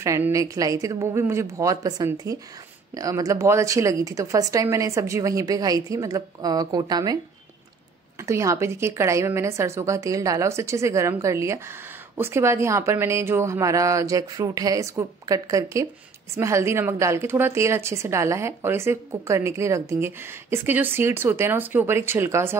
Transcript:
Friend ने खिलाई थी, तो वो भी मुझे बहुत पसंद थी, मतलब बहुत अच्छी लगी थी। तो फर्स्ट टाइम मैंने सब्जी वहीं पे खाई थी, मतलब कोटा में। तो यहाँ पे देखिए कढ़ाई में मैंने सरसों का तेल डाला, उसे अच्छे से गर्म कर लिया। उसके बाद यहाँ पर मैंने जो हमारा जैक फ्रूट है इसको कट करके इसमें हल्दी नमक डाल के थोड़ा तेल अच्छे से डाला है और इसे कुक करने के लिए रख देंगे। इसके जो सीड्स होते हैं ना उसके ऊपर एक छिलका सा।